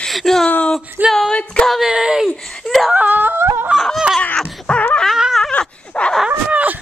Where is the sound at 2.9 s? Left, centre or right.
Right.